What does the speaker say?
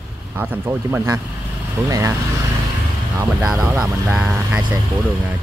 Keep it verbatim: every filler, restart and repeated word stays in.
Ở thành phố Hồ Chí Minh ha, hướng này ha. Đó, mình ra đó là mình ra hai sẹt của đường.